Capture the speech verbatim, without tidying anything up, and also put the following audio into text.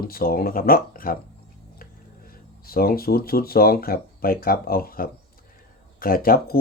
สองนะครับเนาะครับ สองศูนย์ศูนย์สองครับไปกลับเอาครับ ก็จับคู่